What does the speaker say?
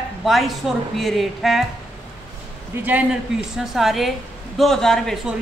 2200 रुपये रेट है। Designer piece हैं सारे, 2000 रुपये, सॉरी।